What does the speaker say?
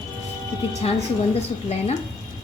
किती छान सुगंध सुटलाय ना.